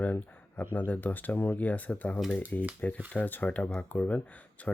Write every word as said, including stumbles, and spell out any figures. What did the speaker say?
আপনাদের দশটা মুরগি আছে, তাহলে এই প্যাকেটটা ছয়টা ভাগ করবেন। ছয়টা।